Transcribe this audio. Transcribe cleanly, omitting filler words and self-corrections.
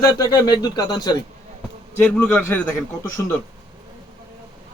টাকায় মেঘদূত কাতান sari, jet blue colour sari দেখেন কত সুন্দর।